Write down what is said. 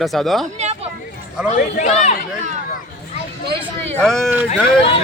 પ્રસાદ હો. હલો સીતારામ, જય શ્રી રામ. જય જય.